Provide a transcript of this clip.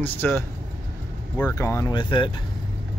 To work on with it.